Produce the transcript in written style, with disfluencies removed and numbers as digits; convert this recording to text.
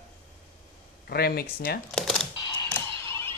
Remixnya.